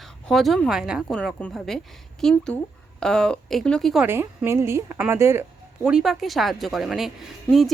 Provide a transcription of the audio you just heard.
হজম হয় না কোনো রকমভাবে, কিন্তু এগুলো কী করে মেনলি আমাদের পরিপাকে সাহায্য করে, মানে নিজে।